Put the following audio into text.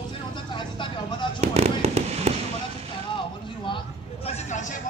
首先，我在这还是代表我们的村委会，我们的村长啊，我们的村长，再次感谢。